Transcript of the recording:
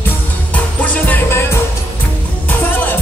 What's your name, man? Philip.